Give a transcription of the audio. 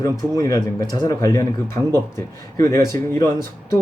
그런 부분이라든가 자산을 관리하는 그 방법들, 그리고 내가 지금 이런 속도.